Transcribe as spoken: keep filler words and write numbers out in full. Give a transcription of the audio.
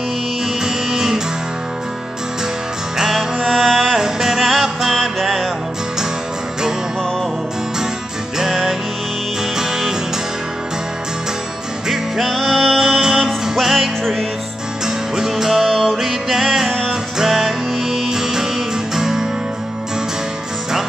I bet I'll find out when I go home today. Here comes the waitress with a loaded down tray. Some